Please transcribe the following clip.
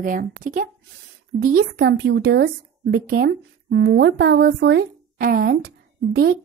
गया, ठीक है। These computers became more powerful and they